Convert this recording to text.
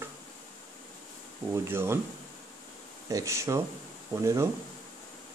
ওজন 115।